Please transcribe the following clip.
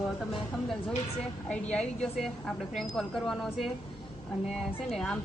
તમે થંબનેલ જોઈ જ છે, આઈડિયા આવી ગયો છે. આપણે પ્રેન્ક કોલ કરવાનો છે અને છે ને આમ.